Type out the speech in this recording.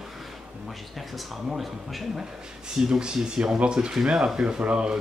Moi j'espère que ça sera bon la semaine prochaine. Ouais. S'il remporte cette primaire, après il va falloir